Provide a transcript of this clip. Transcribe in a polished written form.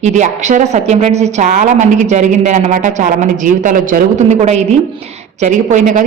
ఇది అక్షర సత్యం ఫ్రెండ్స్, చాలా మందికి జరిగింది అనమాట. చాలా మంది జీవితాల్లో జరుగుతుంది కూడా, ఇది జరిగిపోయింది కాదు.